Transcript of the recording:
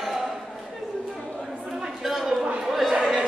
No,